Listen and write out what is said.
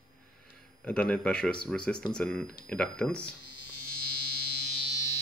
And then it measures resistance and inductance.